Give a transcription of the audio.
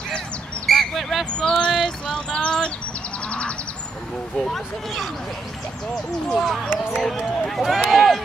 Back with ref, boys. Well done. And move up.